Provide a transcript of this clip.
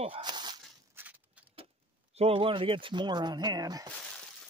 So I wanted to get some more on hand.